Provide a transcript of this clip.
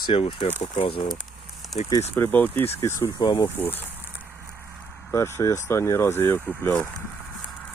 Сіву, що я показував. Якийсь прибалтійський сульфоамофос. Перший і останній раз я його купляв.